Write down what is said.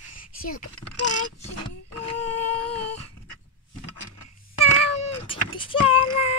Sieltä. Sitten siellä.